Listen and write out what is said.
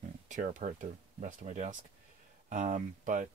Tear apart the rest of my desk. But